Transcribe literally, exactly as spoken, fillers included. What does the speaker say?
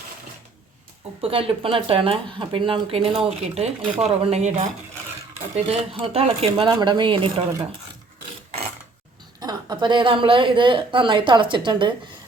ഉപ്പ് കല്ലുപ്പാണ് ഇട്ടാണ്. അപ്പം ഇനി നമുക്കിനി നോക്കിയിട്ട് ഇനി കുറവുണ്ടെങ്കിൽ ഇടാം. അപ്പോൾ ഇത് തിളയ്ക്കുമ്പോൾ നമ്മുടെ മീൻ ഇട്ട് കൊടുക്കാം. ആ, അപ്പോൾ അതേ നമ്മൾ ഇത് നന്നായി തിളച്ചിട്ടുണ്ട്.